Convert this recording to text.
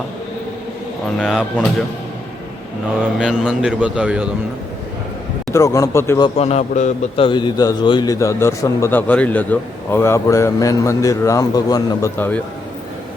અને આ પણ છે. અને હવે મેન મંદિર બતાવીએ તમને. મિત્રો, ગણપતિ બાપાને આપણે બતાવી દીધા, જોઈ લીધા, દર્શન બધા કરી લેજો. હવે આપણે મેન મંદિર રામ ભગવાનને બતાવીએ.